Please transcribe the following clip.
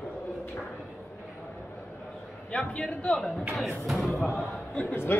Ja pierdolę, no to jest kurwa.